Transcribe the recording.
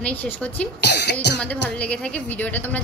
শেষ করছি। যদি তোমাদের ভালো লেগে থাকে ভিডিওটা, তোমরা।